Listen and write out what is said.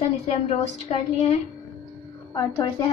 इसे हम रोस्ट कर लिए हैं और थोड़े से।